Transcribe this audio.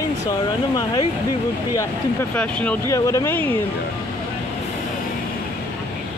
Chainsaw on them, I hope they would be acting professional. Do you get what I mean? Yeah.